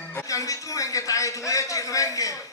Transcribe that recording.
Yan witumenge, taj druje ťichwenge.